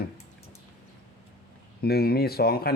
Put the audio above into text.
1 มี 2 คะ